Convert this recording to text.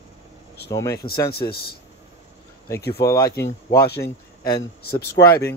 Snowman Consensus. Thank you for liking, watching, and subscribing.